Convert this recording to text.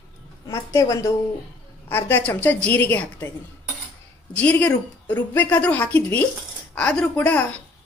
ಮತ್ತು ಒಂದು ಅರ್ಧ ಚಮಚ ಜೀರಿಗೆ ಹಾಕ್ತಾಯಿದ್ದೀನಿ. ಜೀರಿಗೆ ರುಬ್ಬಬೇಕಾದ್ರೂ ಹಾಕಿದ್ವಿ, ಆದರೂ ಕೂಡ.